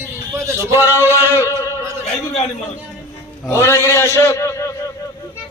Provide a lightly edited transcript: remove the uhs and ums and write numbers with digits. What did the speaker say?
సుబ్బారావు గారు, భువనగిరి అశోక్.